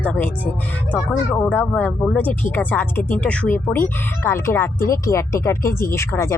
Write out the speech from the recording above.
হয়েছে। তখন ওরা বললো যে ঠিক আছে, আজকের দিনটা শুয়ে পড়ি, কালকে রাত্রিরে কেয়ারটেকারকে জিজ্ঞেস করা যাবে।